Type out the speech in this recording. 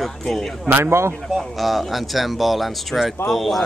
Pool. 9 ball? And 10 ball and straight pool.